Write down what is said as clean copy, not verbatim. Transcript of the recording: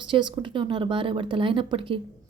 చేసుకుంటూనే ఉన్నారు భార్యాభర్తలు. అయినప్పటికీ.